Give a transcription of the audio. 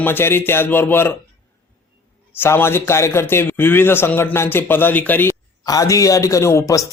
कर्मचारी, त्याचबरोबर सामाजिक कार्यकर्ते, विविध संघटनांचे पदाधिकारी आदी या ठिकाणी उपस्थित.